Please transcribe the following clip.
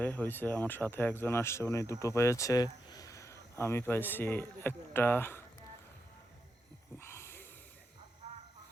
হয়েছে। আমার সাথে একজন আসছে, উনি দুটো পেয়েছে, আমি পাইছি একটা।